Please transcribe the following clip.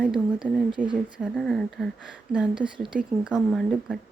దొంగతనం చేసేది సార్ అని అంటాడు. దాంతో శృతికి ఇంకా మండి.